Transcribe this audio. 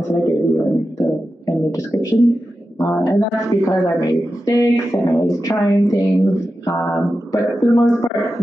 That I gave you in the description. And that's because I made mistakes and I was trying things. But for the most part,